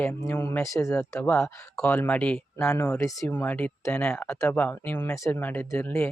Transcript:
ನೀವು ಮೆಸೇಜ್ ಅಥವಾ ಕಾಲ್ ಮಾಡಿ, ನಾನು ರಿಸೀವ್ ಮಾಡುತ್ತೇನೆ. ಅಥವಾ ನೀವು ಮೆಸೇಜ್ ಮಾಡಿದ್ದಲ್ಲಿ.